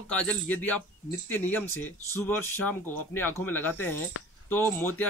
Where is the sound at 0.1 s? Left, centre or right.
Centre.